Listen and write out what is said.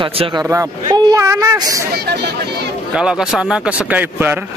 Saja karena panas. Kalau ke sana ke Skybar.